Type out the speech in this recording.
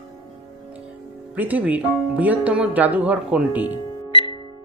পৃথিবীর বৃহত্তম জাদুঘর কোনটি?